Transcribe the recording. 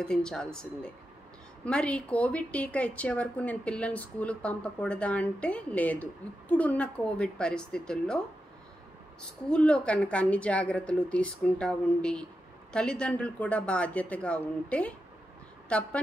అనుమతించాల్సిందే. మరి కోవిడ్ టీకా ఇచ్చే వరకు నేను పిల్లల్ని స్కూలుకు పంపకూడదా అంటే లేదు. ఇప్పుడున్న కోవిడ్ పరిస్థితుల్లో స్కూల్లో కనుక అన్ని జాగ్రత్తలు తీసుకుంటా ఉండి తల్లిదండ్రులు కూడా బాధ్యతగా ఉంటే తప్పని.